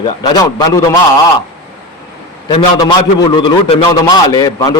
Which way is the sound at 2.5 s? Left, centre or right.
Centre.